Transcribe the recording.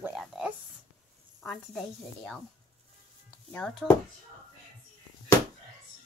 Wear this on today's video. Naruto.